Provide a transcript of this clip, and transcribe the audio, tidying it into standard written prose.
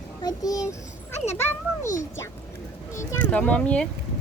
Hadi. Anne, ben bunu yiyeceğim. Yiyeceğim. Tamam, ye.